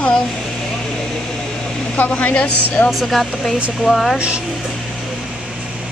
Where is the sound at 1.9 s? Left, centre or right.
Left.